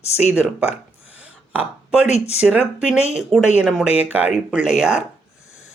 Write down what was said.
செய்திருப்பார். அப்படி சிறப்பினை உடைய நம்முடைய காழிப்பிள்ளையார்.